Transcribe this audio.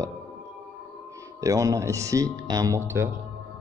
Et on a ici un moteur.